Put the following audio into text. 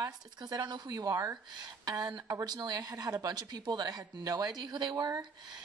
It's because I don't know who you are, and originally I had had a bunch of people that I had no idea who they were,